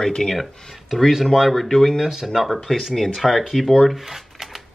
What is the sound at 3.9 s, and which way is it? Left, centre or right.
Shuffling cards, centre.